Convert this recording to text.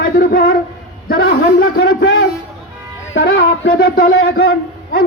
ভাইদের উপর যারা হামলা করেছে তারা আপনাদের দলে এখন।